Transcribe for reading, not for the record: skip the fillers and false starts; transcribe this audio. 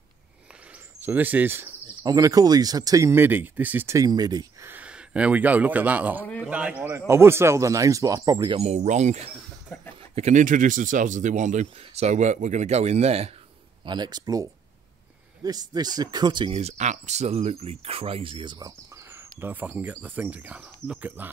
So this is, I'm going to call these Team Middy. This is Team Middy. There we go, look at that lot. I would say all the names, but I'll probably get them all wrong. They can introduce themselves if they want to. So we're going to go in there and explore. This cutting is absolutely crazy as well. I don't know if I can get the thing to go. Look at that.